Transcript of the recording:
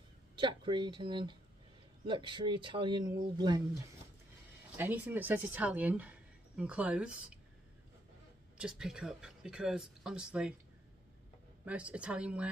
Jack Reed, and then luxury Italian wool blend. Anything that says Italian and clothes, just pick up, because honestly, most Italian wear.